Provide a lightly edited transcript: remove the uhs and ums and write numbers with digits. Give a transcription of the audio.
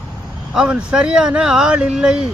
அவன் சரியான ஆள் இல்லை.